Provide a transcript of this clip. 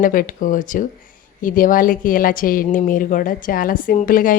పెట్టుకోవచ్చు. ఈ దివాళీకి ఇలా చేయండి మీరు కూడా, చాలా సింపుల్గా.